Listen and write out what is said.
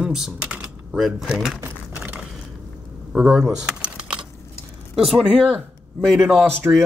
Some red paint. Regardless. This one here, made in Austria.